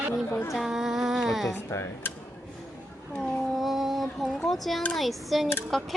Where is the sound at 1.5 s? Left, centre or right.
Left.